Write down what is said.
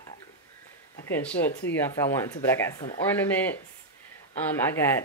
I couldn't show it to you if I wanted to, but I got some ornaments. I got